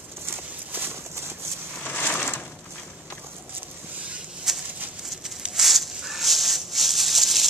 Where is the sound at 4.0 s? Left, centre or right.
Right.